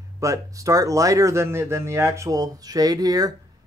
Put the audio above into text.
But start lighter than the actual shade here.